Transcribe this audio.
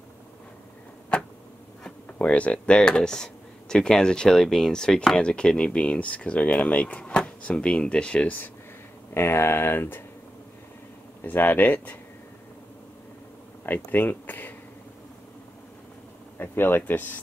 Where is it? There it is. 2 cans of chili beans, 3 cans of kidney beans, because we're going to make some bean dishes. And is that it? I feel like there's